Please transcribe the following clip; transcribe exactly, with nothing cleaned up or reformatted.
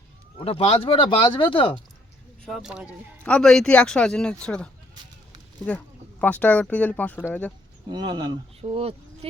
ওটা বাঁচবে, ওটা বাঁচবে তো। সব বাঁচবে। আবে ইতি একশো আছে, না ছেড়ে দাও। যা, পাঁচ টাকা করে পিস হলে পাঁচশো টাকা যা। না না না। সত্যি।